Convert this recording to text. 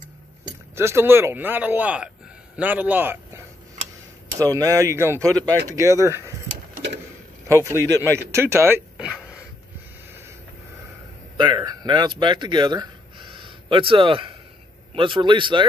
Just a little, not a lot, not a lot. So now you're going to put it back together. Hopefully you didn't make it too tight. There, now it's back together. Let's release the air.